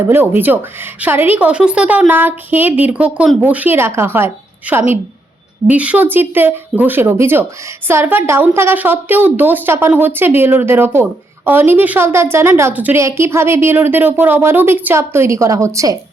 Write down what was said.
বলে অভিযোগ। শারীরিক অসুস্থতাও না খেয়ে দীর্ঘক্ষণ বসিয়ে রাখা হয়। স্বামী বিশ্বজিৎ ঘোষের অভিযোগ, সার্ভার ডাউন থাকা সত্ত্বেও দোষ চাপানো হচ্ছে বিএলওদের ওপর। অনিমেষ হালদার জানান, রাজ্য জুড়ে একইভাবে বিএলওদের ওপর অমানবিক চাপ তৈরি করা হচ্ছে।